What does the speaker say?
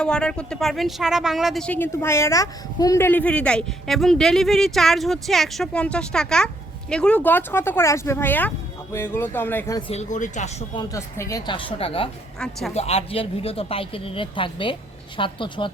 Order করতে পারবেন। সারা বাংলাদেশে কিন্তু ভাইয়ারা হোম ডেলিভারি দেয় এবং ডেলিভারি চার্জ হচ্ছে 150 টাকা। এগুলো গজ কত করে আসবে ভাইয়া? আপু, এগুলো তো আমরা এখানে সেল করি 450 থেকে 400 টাকা। আচ্ছা। কিন্তু আজকের ভিডিও তো পাইকারি রেট থাকবে 774।